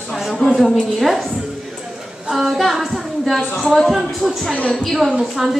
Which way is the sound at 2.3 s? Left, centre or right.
Centre.